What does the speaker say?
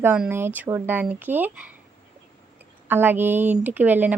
ఉన్నాయి చూడడానికి. అలాగే ఇంటికి వెళ్ళిన.